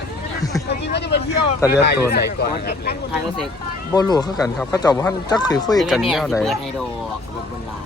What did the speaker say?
ตะเลียตน ใส่ก่อนครับ ไทยก็เสก บ่รู้คือกันครับ เขาเจ้าบ่ทันจักคุยกันแนวใด เปิดให้ดอกบนลา